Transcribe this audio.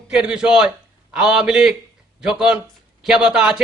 দুঃখের বিষয়, আওয়ামী লীগ যখন ক্ষমতা আছে।